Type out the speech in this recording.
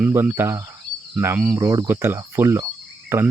ಬಂತ ನಮ್ಮ ರೋಡ್ ಗೊತ್ತಲ್ಲ, ಫುಲ್ಲು.